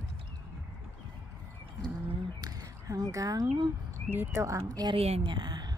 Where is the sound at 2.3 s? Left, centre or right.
Right.